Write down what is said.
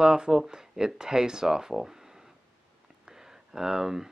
Awful. It tastes awful.